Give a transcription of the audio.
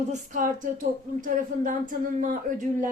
Yıldız kartı, toplum tarafından tanınma, ödüller.